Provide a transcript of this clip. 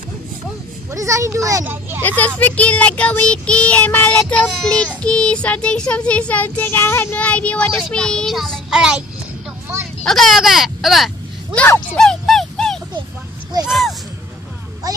What is that you doing? This is freaky like a wiki and my little fleeky. Something, something, something. I have no idea what this means. Alright. Okay. No. Hey. Okay, wait.